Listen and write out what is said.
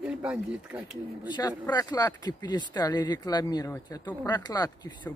Или бандит какие-нибудь. Сейчас прокладки перестали рекламировать, а то прокладки все.